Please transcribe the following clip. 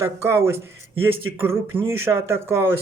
Така ось, є і крупніша така ось.